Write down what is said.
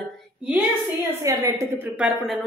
ஏன் CSIR நெட்டுக்கு prepare பண்ணணும்?